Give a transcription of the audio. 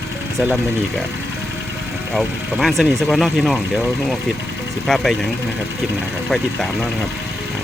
สำหรับมื้อนี้ก็ เอาประมาณสนิทสักก่อนเนาะพี่น้องเดี๋ยวน้องออฟฟิศสิพาไปหยังนะครับคลิปหน้าก็ค่อยติดตามเนาะนะครับ